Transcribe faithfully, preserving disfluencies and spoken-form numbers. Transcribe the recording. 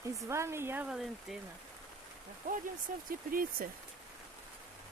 І з вами я, Валентина. Знаходимося в теплиці.